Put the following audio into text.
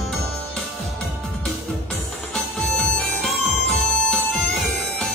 (no speech)